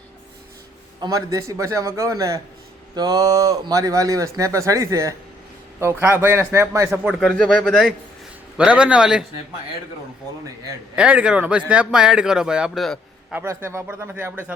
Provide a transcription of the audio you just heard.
અમારી દેશી ભાષામાં કહું ને તો મારી વાલી હવે સ્નેપે સડી છે, તો ખા ભાઈ એને સ્નેપમાં સપોર્ટ કરજો ભાઈ બધાય, બરાબર ને વાલી? સ્નેપમાં એડ કરવાનું, ફોલો નહીં, એડ. એડ કરવાનો ભાઈ, સ્નેપમાં એડ કરો ભાઈ. આપણે આપણા સ્નેપ વાપરતા નથી આપણે.